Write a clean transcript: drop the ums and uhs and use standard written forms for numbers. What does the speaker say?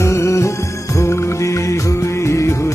भूली हुई।